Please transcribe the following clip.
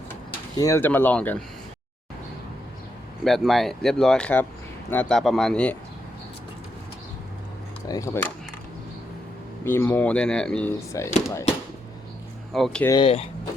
ทีนี้เราจะมาลองกัน แบตใหม่เรียบร้อยครับ หน้าตาประมาณนี้ ใส่เข้าไปก่อนมีโมด้วยนะ มีใส่ไฟ โอเค